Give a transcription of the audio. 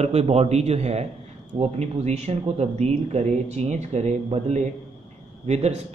कोई बॉडी जो है वो अपनी पोजीशन को तब्दील करे, चेंज करे, बदले विद।